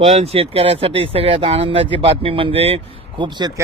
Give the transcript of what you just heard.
पण शेतकऱ्यासाठी सगळ्यात आनंदाची बातमी म्हणजे खूप शेतकरी.